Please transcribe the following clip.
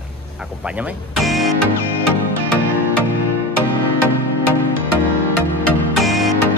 Acompáñame.